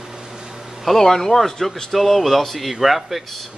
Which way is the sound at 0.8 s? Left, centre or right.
Centre.